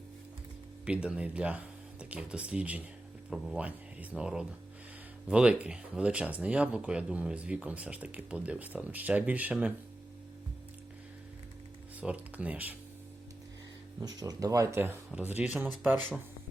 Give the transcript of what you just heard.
Підданий для таких досліджень, випробувань різного роду. Велике, величезне яблуко, я думаю, з віком все ж таки плоди стануть ще більшими. Сорт Книш. Ну що ж, давайте розріжемо спершу.